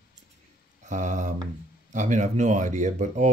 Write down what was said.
I mean, I've no idea, but